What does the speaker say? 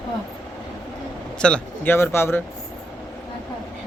चला घ्या बरं, पाबर.